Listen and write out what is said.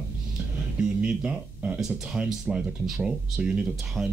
You will need that. It's a time slider control, so you need a time.